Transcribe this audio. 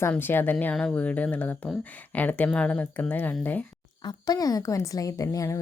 സംശയം, അതന്നെയാണോ വീട് എന്നുള്ളത്. അപ്പം ഏടത്തിയമ്മ അവിടെ നിൽക്കുന്നത് കണ്ടേ. അപ്പം ഞങ്ങൾക്ക് മനസ്സിലായി തന്നെയാണ്.